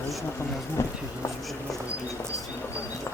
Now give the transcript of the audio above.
Natomiast mówić.